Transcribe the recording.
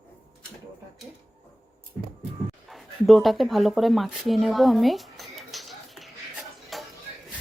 ডোটাকে ভালো করে মাখিয়ে নেব আমি।